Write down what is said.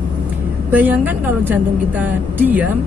Bayangkan kalau jantung kita diam,